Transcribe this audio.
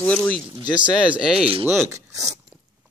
Literally just says, hey, look.